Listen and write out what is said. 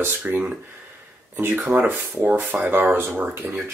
Screen, and you come out of 4 or 5 hours of work and you're